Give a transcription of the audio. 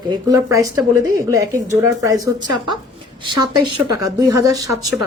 এগুলোর প্রাইসটা বলে দিই। এগুলো এক এক জোড়ার প্রাইস হচ্ছে আপা 2700 টাকা, 2700 টাকা।